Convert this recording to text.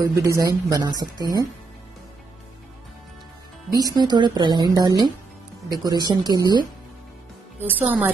कोई भी डिज़ाइन बना सकते हैं। बीच में थोड़े प्रलाइन डाल लें डेकोरेशन के लिए। दोस्तों, हमारी।